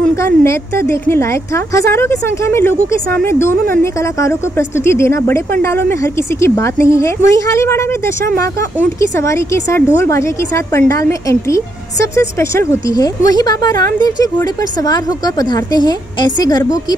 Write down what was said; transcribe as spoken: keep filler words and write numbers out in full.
उनका नृत्य देखने लायक था। हजारों की संख्या में लोगों के सामने दोनों नन्हे कलाकारों को प्रस्तुति देना बड़े पंडालों में हर किसी की बात नहीं है। वहीं हालीवाड़ा में दशा माँ का ऊंट की सवारी के साथ ढोल बाजे के साथ पंडाल में एंट्री सबसे स्पेशल होती है। वहीं बाबा रामदेव जी घोड़े पर सवार होकर पधारते हैं। ऐसे गरबों की।